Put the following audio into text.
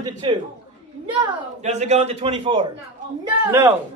Into 2? No. Does it go into 24? No. No. No.